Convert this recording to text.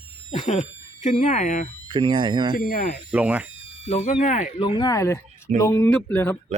ขึ้นง่ายอ่ะ ขึ้นง่ายใช่ไหม ขึ้นง่าย ลงอ่ะ ลงก็ง่าย ลงง่ายเลย หนึ่ง ลงนึบเลยครับ